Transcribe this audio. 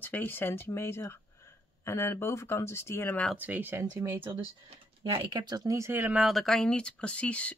2 centimeter. En aan de bovenkant is die helemaal 2 centimeter. Dus ja, ik heb dat niet helemaal. Dat kan je niet precies.